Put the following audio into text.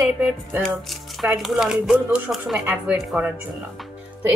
টাইপের প্যাডগুলো আমি বলবো সবসময় অ্যাভয়েড করার জন্য। তো।